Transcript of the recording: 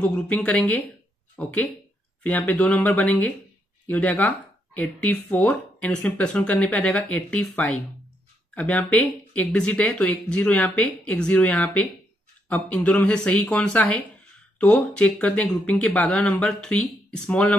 को ग्रुपिंग करेंगे, ओके। फिर यहाँ पे दो नंबर बनेंगे, ये हो जाएगा 84 एंड उसमें +1 करने पे आ जाएगा 85। अब यहाँ पे एक डिजिट है तो एक जीरो यहाँ पे, एक जीरो यहाँ पे। अब इन दोनों में से सही कौन सा है तो चेक करते हैं ग्रुपिंग के बाद वाला नंबर 3 स्मॉल।